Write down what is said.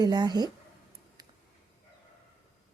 आहे.